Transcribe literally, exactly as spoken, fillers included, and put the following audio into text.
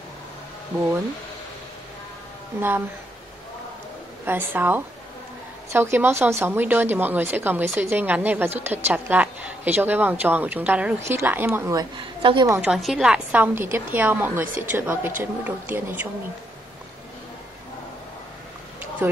bốn, năm và sáu. Sau khi móc xong sáu mươi đơn thì mọi người sẽ cầm cái sợi dây ngắn này và rút thật chặt lại để cho cái vòng tròn của chúng ta nó được khít lại nha mọi người. Sau khi vòng tròn khít lại xong thì tiếp theo mọi người sẽ trượt vào cái chân mũi đầu tiên này cho mình. Rồi.